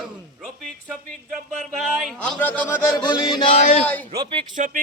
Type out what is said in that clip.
রফিক শফিক জব্বার ভাই, আমরা তোমাদের ভুলি নাই। রফিক শফিক।